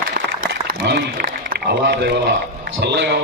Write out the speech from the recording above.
మనం అల్లా దయవల్ల చల్లగా.